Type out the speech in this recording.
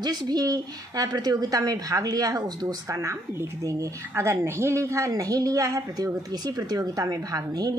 जिस भी प्रतियोगिता में भाग लिया है उस दोस्त का नाम लिख देंगे। अगर नहीं लिया है प्रतियोगिता, किसी प्रतियोगिता में भाग नहीं।